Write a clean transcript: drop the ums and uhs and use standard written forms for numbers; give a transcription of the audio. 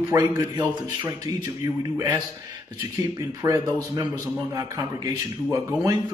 Pray good health and strength to each of you. We do ask that you keep in prayer those members among our congregation who are going